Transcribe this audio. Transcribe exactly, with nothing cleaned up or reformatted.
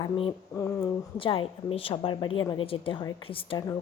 আমি যাই, আমি সবার বাড়ি আমাকে যেতে হয়, খ্রিস্টান হোক।